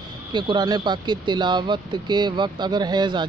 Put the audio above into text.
कि कुरान पाक की तिलावत के वक्त अगर हैज़ आ।